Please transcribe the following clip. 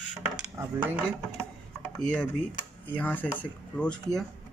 आप लेंगे, ये अभी यहाँ से इसे क्लोज किया।